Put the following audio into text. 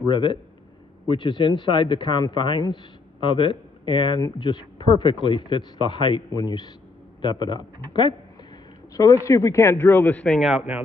Rivet, which is inside the confines of it and just perfectly fits the height when you step it up, okay? So let's see if we can't drill this thing out now.